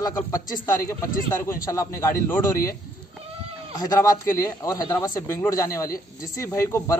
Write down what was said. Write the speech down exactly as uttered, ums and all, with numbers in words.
कल पच्चीस तारीख है, पच्चीस तारीख को इंशाल्लाह अपनी गाड़ी लोड हो रही है हैदराबाद के लिए और हैदराबाद से बेंगलोर जाने वाली है। जिस भाई को।